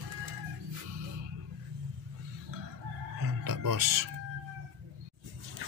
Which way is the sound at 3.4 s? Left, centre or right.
Right.